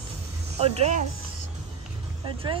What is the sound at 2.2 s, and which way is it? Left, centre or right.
Speech, centre.